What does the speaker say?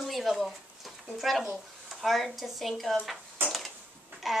Unbelievable, incredible, hard to think of.